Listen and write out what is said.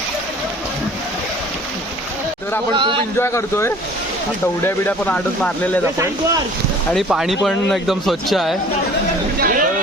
तर आपण खूप एन्जॉय करतोय. आता उड्या बिड्या पण आडच मारलेल्या आहेत आपण आणि पाणी पण एकदम स्वच्छ आहे.